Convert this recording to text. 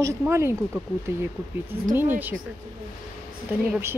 Может, маленькую какую-то ей купить, из Ну, давай, миничек. Кстати, да. Да не, вообще.